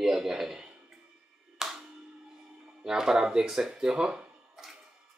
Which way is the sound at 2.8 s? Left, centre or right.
Centre.